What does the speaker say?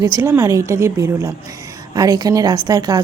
গেছিলাম আর এইটা দিয়ে বেরোলাম। আর এখানে রাস্তার কাজ।